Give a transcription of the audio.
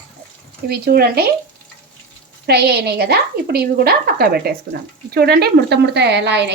ఇవి చూడండి ఫ్రై అయినాయి కదా. ఇప్పుడు ఇవి కూడా పక్కా పెట్టేసుకుందాం. చూడండి ముడత ముడత ఎలా అయినాయి.